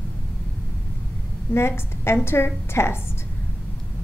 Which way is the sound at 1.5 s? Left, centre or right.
Left.